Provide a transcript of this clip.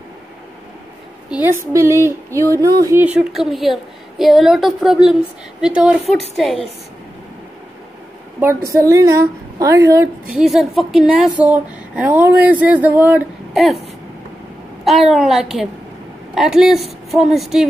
Yes, Billy, you knew he should come here. We have a lot of problems with our food styles. But Selena, I heard he's a fucking asshole and always says the word F. I don't like him. At least from his TV.